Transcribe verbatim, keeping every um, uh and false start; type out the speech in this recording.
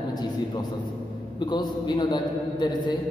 Much easy process, because we know that there is a